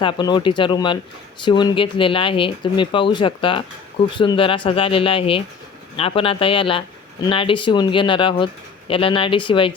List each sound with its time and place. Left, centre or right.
0.0 s speech: centre